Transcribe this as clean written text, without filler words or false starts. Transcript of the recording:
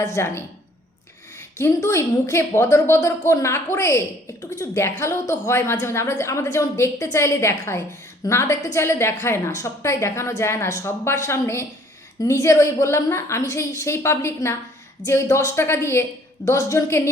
জানে। কিন্তু ওই মুখে বদর বদর না করে একটু কিছু দেখালেও তো হয় মাঝে মাঝে। আমাদের যেমন দেখতে চাইলে দেখায়, না দেখতে চাইলে দেখায় না, সবটাই দেখানো যায় না সব্বার সামনে। নিজের ওই বললাম না, আমি সেই পাবলিক না যে ওই 10 টাকা দিয়ে 10 জনকে।